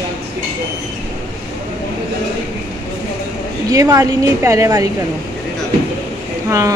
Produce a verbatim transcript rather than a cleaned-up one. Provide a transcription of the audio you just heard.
ये वाली नहीं, पहले वाली करो। हाँ।